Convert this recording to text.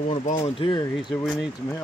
Want to volunteer? He said, we need some help.